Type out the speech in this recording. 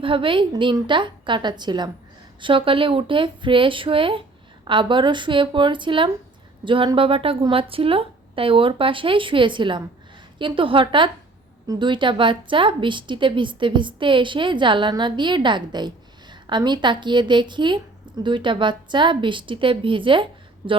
ভাবেই দিনটা কাটাচ্ছিলাম। সকালে উঠে ফ্রেশ হয়ে আবারও শুয়ে পড়ছিলাম। জোহান বাবাটা ঘুমাচ্ছিল, তাই ওর পাশেই শুয়েছিলাম। কিন্তু হঠাৎ দুইটা বাচ্চা বৃষ্টিতে ভিজতে ভিজতে এসে জানালা দিয়ে ডাক দেয়। আমি তাকিয়ে দেখি দুইটা বাচ্চা বৃষ্টিতে ভিজে।